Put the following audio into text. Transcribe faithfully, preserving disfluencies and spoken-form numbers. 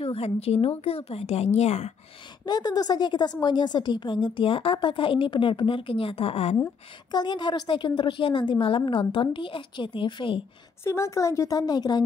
Han Jinu kepadanya. Nah, tentu saja kita semuanya sedih banget ya. Apakah ini benar-benar kenyataan? Kalian harus stay tune terus ya nanti malam nonton di S C T V. Simak kelanjutan Naik.